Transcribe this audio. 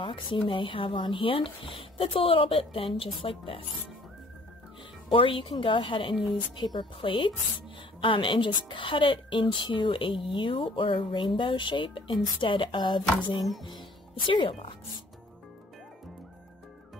Box you may have on hand that's a little bit thin, just like this. Or you can go ahead and use paper plates and just cut it into a U or a rainbow shape instead of using the cereal box.